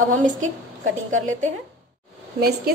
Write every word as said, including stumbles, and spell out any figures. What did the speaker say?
अब हम इसकी कटिंग कर लेते हैं। मैं इसकी।